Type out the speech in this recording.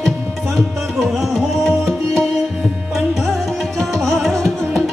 संत गोळा होती पंढरीच्या.